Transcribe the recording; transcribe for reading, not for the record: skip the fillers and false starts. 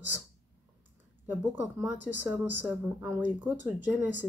The book of Matthew 7:7, and when you go to Genesis.